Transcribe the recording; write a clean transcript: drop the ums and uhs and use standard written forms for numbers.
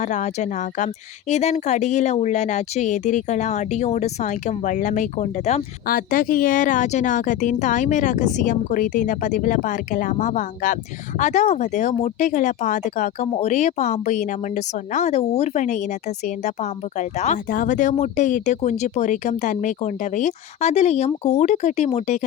ராஜநாகம். இதன் கடியில உள்ள நச்சு எதிரிகளை அடியோடு சாய்க்கும் வல்லமை கொண்டது. அத்தகைய ராஜநாகத்தின் தாய்மை ரகசியம் குறித்து இந்த பதிவில் பார்க்கலாமா வாங்க. அதாவது முட்டைகளை பாதுகாக்கும் ஒரே பாம்பு இனம்னு சொன்னால் அது ஊர்வன இனத்தை சேர்ந்த பாம்புகள் தான். அதாவது முட்டையிட்டு குஞ்சு பொரிக்கும் தன்மை கொண்டவை. அதுலேயும் கூடு கட்டி முட்டைகளை